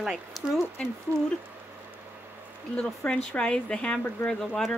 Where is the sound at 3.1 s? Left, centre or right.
Centre.